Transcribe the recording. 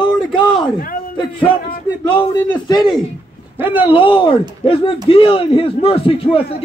Glory to God. The trumpets be blown in the city. And the Lord is revealing his mercy to us again.